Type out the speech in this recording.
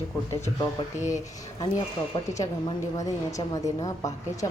कोट्याची property आहे आणि या प्रॉपर्टीच्या घमंडीमध्ये याच्यामध्ये ना बाकीच्या.